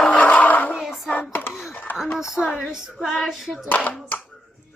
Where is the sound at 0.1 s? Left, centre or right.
Left.